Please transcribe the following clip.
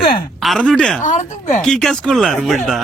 আর দুটা? আর দুটা। কি কাজ করলা রুবেলদা?